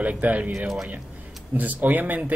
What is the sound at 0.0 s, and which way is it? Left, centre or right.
Speech, right.